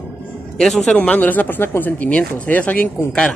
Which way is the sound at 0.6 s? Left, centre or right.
Centre.